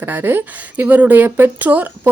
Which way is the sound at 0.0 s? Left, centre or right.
Right.